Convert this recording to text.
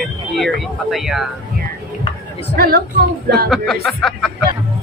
Here in Pattaya. Hello po, vloggers.